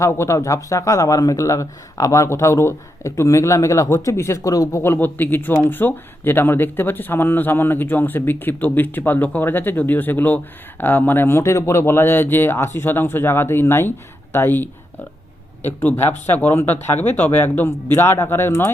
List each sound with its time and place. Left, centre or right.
0.0 s speech: left
4.8 s speech: left
17.7 s speech: left